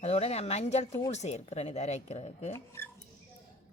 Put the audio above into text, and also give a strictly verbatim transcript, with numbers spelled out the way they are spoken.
அதோட நான் மஞ்சள் தூள் சேர்க்கிறேன் இதை அரைக்கிறதுக்கு.